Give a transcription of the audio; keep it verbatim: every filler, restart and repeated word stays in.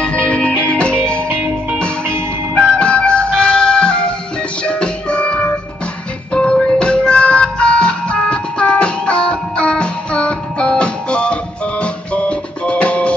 (no speech)